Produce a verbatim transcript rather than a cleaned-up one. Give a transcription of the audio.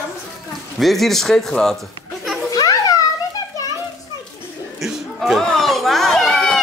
Wie heeft hier de scheet gelaten? Hallo, dit heb jij een scheetje. Oh, wauw.